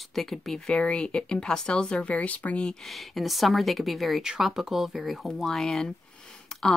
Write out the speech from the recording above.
They could be very, in pastels, they're very springy. In the summer, they could be very tropical, very Hawaiian.